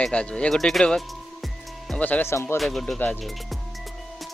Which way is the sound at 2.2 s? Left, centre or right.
Left.